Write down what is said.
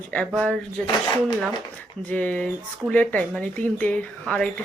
এবার যেটা শুনলাম যে স্কুলের টাইম মানে 3টে 2:30।